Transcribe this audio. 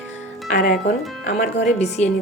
আর এখন আমার ঘরে বিছিয়ে।